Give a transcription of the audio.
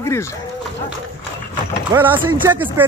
Grijă. Bă, lasă-i încet că.